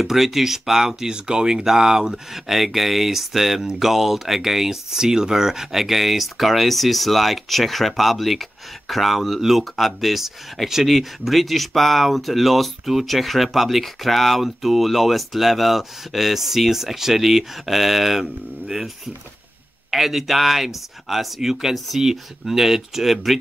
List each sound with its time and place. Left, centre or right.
0.0 s speech: centre
19.9 s speech: centre